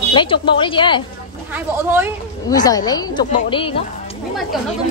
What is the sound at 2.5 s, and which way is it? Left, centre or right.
A woman's voice, centre.